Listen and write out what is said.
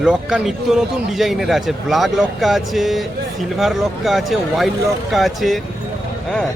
লক্কা নিত্য নতুন ডিজাইনের আছে, ব্ল্যাক লক্কা আছে, সিলভার লক্কা আছে, হোয়াইট লক্কা আছে। হ্যাঁ।